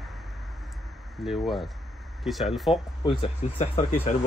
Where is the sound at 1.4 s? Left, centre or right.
Centre.